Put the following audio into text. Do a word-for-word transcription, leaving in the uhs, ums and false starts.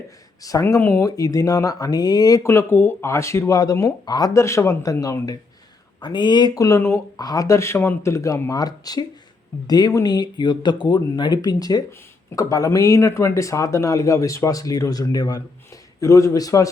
సంఘము ఈ దినాన అనేకులకు ఆశీర్వాదము, ఆదర్శవంతంగా ఉండేది. అనేకులను ఆదర్శవంతులుగా మార్చి దేవుని యొద్దకు నడిపించే ఒక బలమైనటువంటి సాధనాలుగా విశ్వాసులు ఈరోజు ఉండేవారు. ఈరోజు విశ్వాసులు.